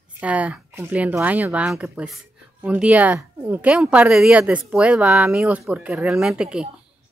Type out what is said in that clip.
Está cumpliendo años, va, aunque pues un día, un par de días después, va, amigos, porque realmente que